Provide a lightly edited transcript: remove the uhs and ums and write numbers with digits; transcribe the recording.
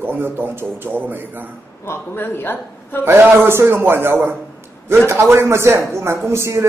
講咗當做咗噶嘛而家。哇！咁樣而家香港係啊，佢衰到冇人有啊！佢搞嗰啲咁嘅私人顧問公司咧。